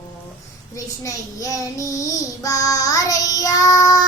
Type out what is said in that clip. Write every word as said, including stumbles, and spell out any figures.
ಕೃಷ್ಣಯ್ಯ ನೀ ಬಾರಯ್ಯ.